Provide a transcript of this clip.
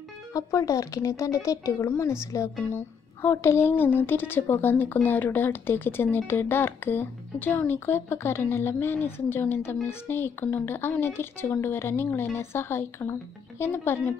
അപ്പോൾ ഡാർക്കിന് തന്റെ തെറ്റുകളും മനസ്സിലാകുന്നു. ഹോട്ടലിൽ നിന്ന് തിരിച്ചു പോകാൻ നിൽക്കുന്നവരുടെ അടുത്തേക്ക് ചെന്നിട്ട് ഡാർക്ക്, ജോണി കുഴപ്പക്കാരനല്ല, മാനീസും ജോണിയും തമ്മിൽ സ്നേഹിക്കുന്നുണ്ട്, അവനെ തിരിച്ചു കൊണ്ടുവരാൻ നിങ്ങൾ എന്നെ സഹായിക്കണം എന്ന് പറഞ്ഞ്.